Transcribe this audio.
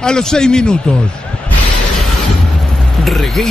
A los 6 minutos. Regueiro.